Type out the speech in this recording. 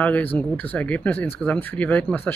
Ist ein gutes Ergebnis insgesamt für die Weltmeisterschaft.